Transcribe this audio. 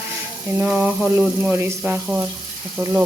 ইনো হলুদ, মরিচ, বাখর, তারপর।